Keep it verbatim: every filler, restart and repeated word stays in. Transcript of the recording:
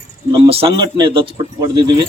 ನಮ್ಮ ಸಂಘಟನೆ ದತ್ತು ಪಡೆದಿದ್ದೀವಿ.